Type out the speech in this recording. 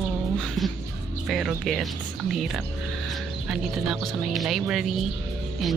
Pero gets, ang hirap. Andito na ako sa may library. And